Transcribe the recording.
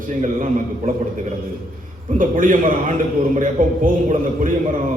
விஷயங்கள் எல்லாம் நமக்கு புலப்படுத்துகிறது. இப்போ இந்த புளிய மரம் ஆண்டுக்கு ஒரு முறை அப்போ போகும்போது அந்த புளிய மரம்.